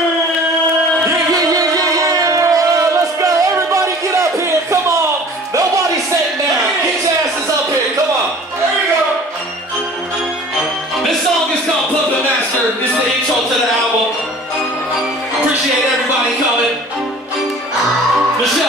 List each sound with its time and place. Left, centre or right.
1.5 s music: right